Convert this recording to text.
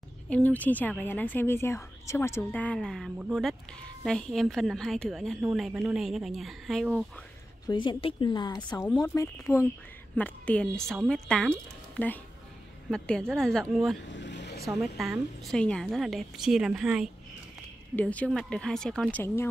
Em Nhung xin chào cả nhà đang xem video. Trước mặt chúng ta là một lô đất. Đây, em phân làm hai thửa nha, lô này và lô này nha cả nhà, hai ô với diện tích là 61 m², mặt tiền 6,8 m. Đây, mặt tiền rất là rộng luôn, 6,8 m, xây nhà rất là đẹp, chia làm hai. Đường trước mặt được hai xe con tránh nhau.